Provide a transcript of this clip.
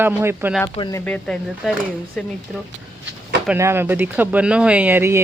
કામ હોય પણ આપણને બે ત્રણ જતા રહે એવું છે મિત્રો. પણ આમે બધી ખબર ન હોય અહીંયા રહીએ.